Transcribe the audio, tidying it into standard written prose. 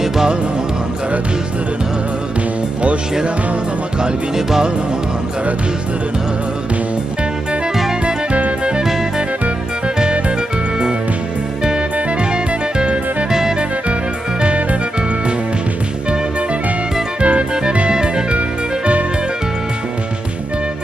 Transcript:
Bağlama Ankara kızlarına. Boş yere ağlama, kalbini bağlama Ankara kızlarına.